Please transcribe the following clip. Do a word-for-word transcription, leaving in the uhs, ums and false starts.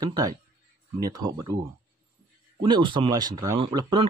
Kentai meniat hok badu. Kune usam lai senrang ula penon.